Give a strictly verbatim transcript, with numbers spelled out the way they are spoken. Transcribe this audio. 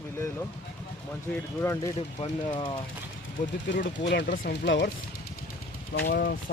విలేజ్లో మంచిగా ఇటు చూడండి, ఇటు బంద్ బొద్దు తిరుగుడు పూలు అంటారు, సన్ఫ్లవర్స్. ఫ్లవర్స్.